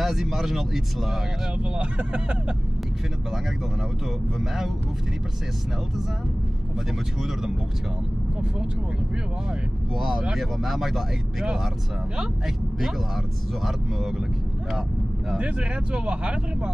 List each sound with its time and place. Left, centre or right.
0.0 s speech: centre
1.6 s speech: right
9.9 s speech: centre
15.3 s speech: right